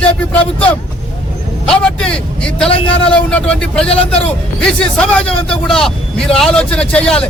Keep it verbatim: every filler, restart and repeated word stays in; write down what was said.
BJP ప్రభుత్వం. కాబట్టి ఈ తెలంగాణలో ఉన్నటువంటి ప్రజలందరూ, బీసీ సమాజం అంతా కూడా మీరు ఆలోచన చేయాలి.